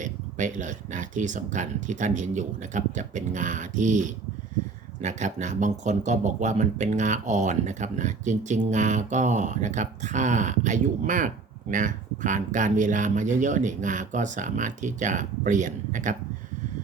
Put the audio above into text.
เป๊ะเลยนะที่สำคัญที่ท่านเห็นอยู่นะครับจะเป็นงาที่ นะครับนะบางคนก็บอกว่ามันเป็นงาอ่อนนะครับนะจริงๆงาก็นะครับถ้าอายุมากนะผ่านการเวลามาเยอะๆเนี่ยงาก็สามารถที่จะเปลี่ยนนะครับ